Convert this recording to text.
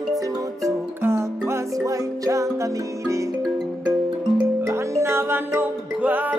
Mudzoka kwazwai changamire, vana vanogwara.